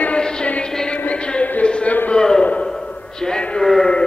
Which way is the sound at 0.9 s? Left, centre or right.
Left.